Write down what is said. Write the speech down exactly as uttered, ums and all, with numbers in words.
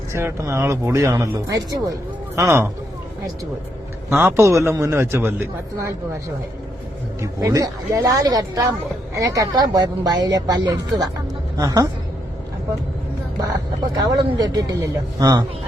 ചേട്ടൻ ആള് പൊളിയാണല്ലോ. മരിച്ചുപോയി. ആണോ? മരിച്ചുപോയി. നാപ്പത് കൊല്ലം മുന്നേ വെച്ച പല്ല്. പത്ത് നാല്പത് വർഷമായി. അടിപൊളി. പെണ്ണ് ജലാല് കെട്ടാൻ പോ എന്നെ കെട്ടാൻ പോയപ്പം വായിലെ പല്ലെടുത്തതാ. ആഹാ. അപ്പം ബ- അപ്പൊ കവളൊന്നും കെട്ടിട്ടില്ലല്ലോ. ആ.